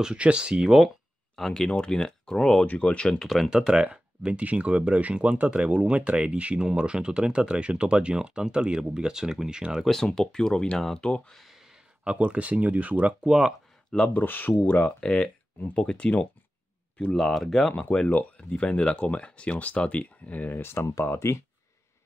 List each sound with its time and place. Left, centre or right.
0.0 s speech: right
1.3 s speech: centre
1.7 s speech: centre
2.6 s speech: left
3.2 s speech: centre
3.7 s speech: right
9.8 s speech: centre
11.3 s a sound: centre
12.0 s speech: right
14.1 s speech: left
15.0 s speech: centre
17.1 s speech: centre
18.5 s speech: left
21.2 s speech: left